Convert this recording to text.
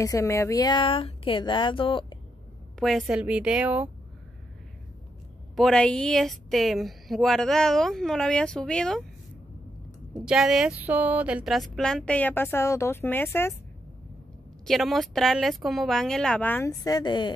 Se me había quedado pues el video por ahí guardado, no lo había subido. Ya de eso, del trasplante, ya ha pasado 2 meses. Quiero mostrarles cómo van el avance de